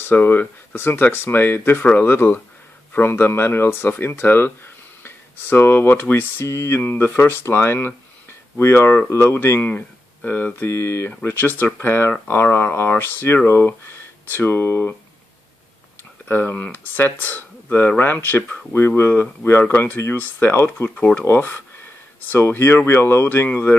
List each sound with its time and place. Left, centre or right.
0.0 s speech: left
16.3 s speech: left